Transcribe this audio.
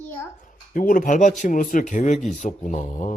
요거를 발받침으로 쓸 계획이 있었구나.